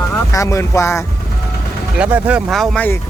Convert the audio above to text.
50,000 กว่า แล้วไปเพิ่มเพามาอีก